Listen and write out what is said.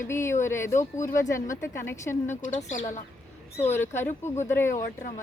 Maybe ஒரு ஏதோ பூர்வ ஜென்மத்து கனெக்ஷன்னு கூட சொல்லலாம். ஸோ ஒரு கருப்பு குதிரையை ஓட்டுற.